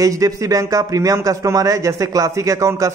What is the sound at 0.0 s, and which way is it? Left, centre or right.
A man's voice, right.